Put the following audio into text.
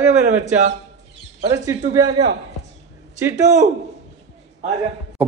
गया मेरा बच्चा। अरे चिट्टू भी आ गया, चिट्टू आ जा।